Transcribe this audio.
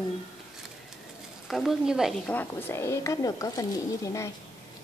Các bước như vậy thì các bạn cũng sẽ cắt được các phần nhị như thế này.